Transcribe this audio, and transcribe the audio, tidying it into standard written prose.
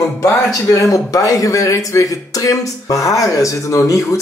Mijn baardje weer helemaal bijgewerkt, weer getrimd. Mijn haren zitten nog niet goed.